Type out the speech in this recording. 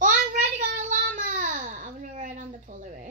Oh, I'm riding on a llama. I'm gonna ride on the polar bear.